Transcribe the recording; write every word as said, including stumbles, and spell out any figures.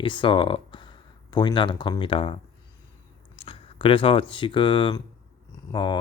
있어 보인다는 겁니다. 그래서 지금 뭐.